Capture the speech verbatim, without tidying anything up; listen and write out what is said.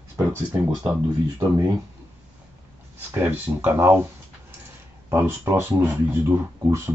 Espero que vocês tenham gostado do vídeo também. Inscreve-se no canal para os próximos vídeos do curso.